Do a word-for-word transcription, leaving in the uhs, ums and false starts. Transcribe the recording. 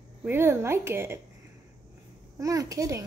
Really like it. I'm not kidding.